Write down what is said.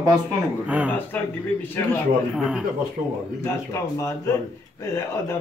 Baston olur. Baston gibi bir şey vardı. Kılıç vardı, bir de baston vardı. Kılıç Baston vardı. Böyle o da.